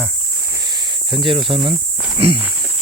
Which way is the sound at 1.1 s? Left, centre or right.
Right.